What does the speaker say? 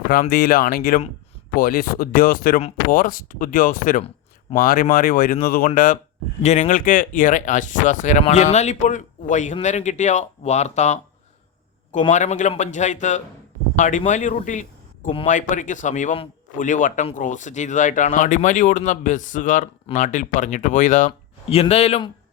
ഭ്രാന്തിയിലാണെങ്കിലും police ഉദ്യോഗസ്ഥരും forest ഉദ്യോഗസ്ഥരും മാറി മാറി വരുന്നതുകൊണ്ട് ജനങ്ങൾക്ക് ഏറെ ആശ്വാസകരമാണ്. എന്നാൽ ഇപ്പോൾ വൈകുന്നേരം കിട്ടിയ വാർത്ത, കുമാരമംഗലം പഞ്ചായത്ത് അടിമാലി റൂട്ടിൽ കുമ്മായിപ്പറയ്ക്ക് സമീപം പുലി വട്ടം ക്രോസ് ചെയ്തതായിട്ടാണ് അടിമാലി ഓടുന്ന ബസ്സുകാർ നാട്ടിൽ പറഞ്ഞിട്ട് പോയത്. എന്തായാലും